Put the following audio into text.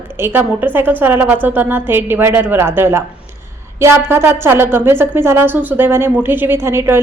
एका मोटरसायकल स्वाराला वाचवताना थेट डिव्हायडरवर आदळला. या अपघातात चालक गंभीर जखमी झाला असून सुदैवाने मोठी जीवितहानी टळली.